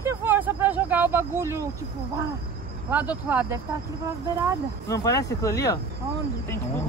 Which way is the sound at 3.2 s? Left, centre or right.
Centre.